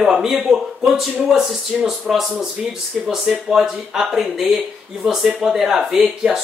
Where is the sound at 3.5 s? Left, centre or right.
Centre.